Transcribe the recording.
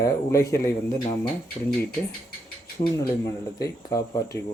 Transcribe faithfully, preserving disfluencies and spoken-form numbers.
உலகியலை வந்து நாம் புரிஞ்சுக்கிட்டு சூழ்நிலை மண்டலத்தை காப்பாற்றி.